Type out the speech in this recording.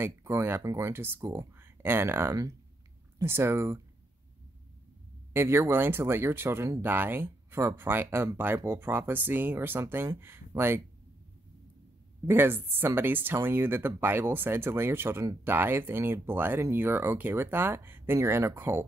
Like growing up and going to school. And so if you're willing to let your children die for a Bible prophecy or something, like because somebody's telling you that the Bible said to let your children die if they need blood and you're okay with that, then you're in a cult.